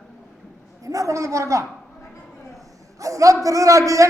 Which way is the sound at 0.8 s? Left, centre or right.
Right.